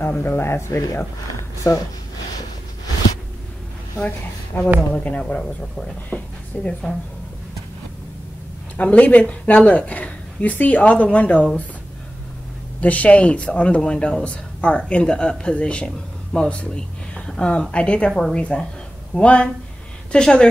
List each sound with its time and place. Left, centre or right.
0.0 s speech: left
1.6 s speech: left
4.5 s speech: left
8.7 s speech: centre
12.8 s speech: left